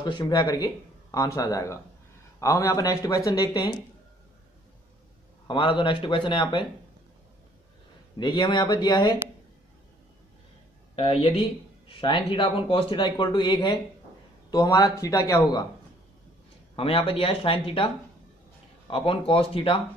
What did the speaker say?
उसको सिंप्लीफाई करके आंसर आ जाएगा। अब हम यहाँ पर नेक्स्ट क्वेश्चन देखते हैं। हमारा जो नेक्स्ट क्वेश्चन है यहाँ पे देखिए, हमें यहाँ पे दिया है यदि sine theta upon cos theta equal to 1 है तो हमारा थीटा क्या होगा। हमें यहाँ पे दिया है sine theta upon cos theta।